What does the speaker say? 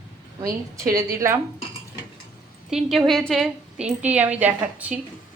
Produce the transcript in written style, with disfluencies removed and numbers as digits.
আমি ছেড়ে দিলাম। তিনটে হয়েছে, তিনটেই আমি দেখাচ্ছি।